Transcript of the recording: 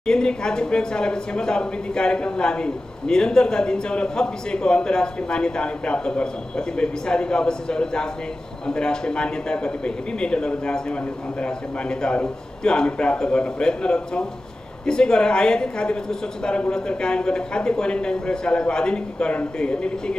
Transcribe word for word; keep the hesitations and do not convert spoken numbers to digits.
केन्द्रीय खाद्य प्रयोगशालाको क्षमता अभिवृद्धि कार्यक्रमलाई हामी निरन्तरता दिन्छौँ र थप विषयको अन्तर्राष्ट्रिय मान्यता हामी प्राप्त गर्छौँ। कतिपय विषादीका अवशेषहरू जाँच्ने अन्तर्राष्ट्रिय मान्यता, कतिपय हेभी मेटलहरू जाँच्ने अन्तर्राष्ट्रिय मान्यताहरू त्यो हामी प्राप्त गर्न प्रयत्नरत छौँ। त्यसै गरेर आयातित खाद्यवस्तुको स्वच्छता र गुणस्तर कायम गर्न खाद्य क्वारेन्टाइन प्रयोगशालाको आधुनिकीकरण, त्यो हेर्ने बित्तिकै।